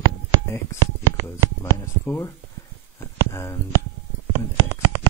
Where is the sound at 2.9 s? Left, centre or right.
Left.